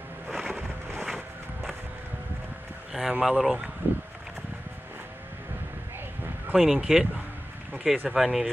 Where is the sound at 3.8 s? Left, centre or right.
Right.